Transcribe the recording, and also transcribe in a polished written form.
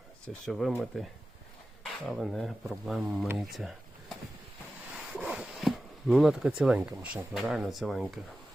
Це все вимити, але не проблема, миється. Ну, вона така ціленька машинка, реально ціленька.